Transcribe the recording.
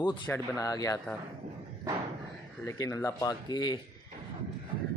Shade बनाया गया था, लेकिन अल्लाह पाक की।